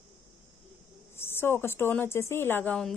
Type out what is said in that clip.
So ఒక stone వచ్చేసి ఇలాగా ఉంది.